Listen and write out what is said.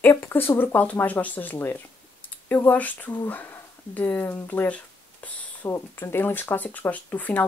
Época sobre a qual tu mais gostas de ler? Eu gosto de ler, portanto, em livros clássicos, gosto do final.